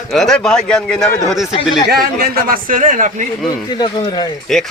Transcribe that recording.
আরে ভাই, জ্ঞান জ্ঞান আমি ধরেছি বিলি। জ্ঞান জ্ঞান মাছ চেনেন আপনি? এ।